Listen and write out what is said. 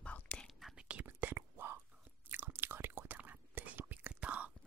About thing 나는 기분대로 walk. 거리 고장난 듯이 삐끄덕.